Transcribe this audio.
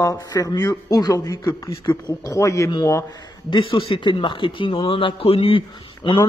Faire mieux aujourd'hui que Plus que Pro, croyez-moi. Des sociétés de marketing, on en a connu. On en